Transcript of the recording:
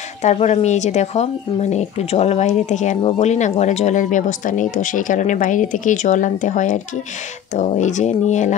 তারপর আমি এই যে দেখো মানে একটু জল বাইরে থেকে আনবো, বলি না ঘরে জলের ব্যবস্থা নেই, তো সেই কারণে বাইরে থেকেই জল আনতে হয় আর কি। তো এই যে নিয়ে এলাম।